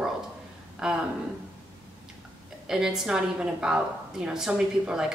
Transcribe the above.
World. And it's not even about, you know, so many people are like,